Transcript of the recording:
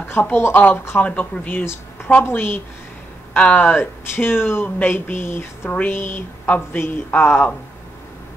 A couple of comic book reviews, probably two, maybe three of the